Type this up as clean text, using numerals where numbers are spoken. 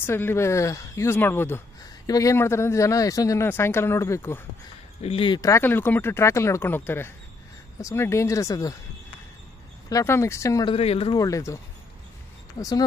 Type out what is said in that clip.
ಇಲ್ಲಿ ಯೂಸ್ ಮಾಡ್ಬೋದು. ಇವಾಗ ಏನು ಮಾಡ್ತಾರೆ ಅಂದರೆ ಜನ, ಎಷ್ಟೊಂದು ಜನ ಸಾಯಂಕಾಲ ನೋಡಬೇಕು, ಇಲ್ಲಿ ಟ್ರ್ಯಾಕಲ್ಲಿ ಇಳ್ಕೊಂಬಿಟ್ಟು ಟ್ರ್ಯಾಕಲ್ಲಿ ನಡ್ಕೊಂಡು ಹೋಗ್ತಾರೆ. ಸುಮ್ಮನೆ ಡೇಂಜರಸ್ ಅದು. ಪ್ಲ್ಯಾಟ್ಫಾರ್ಮ್ ಎಕ್ಸ್ಟೆಂಡ್ ಮಾಡಿದ್ರೆ ಎಲ್ರಿಗೂ ಒಳ್ಳೆಯದು. ಸುಮ್ಮನೆ.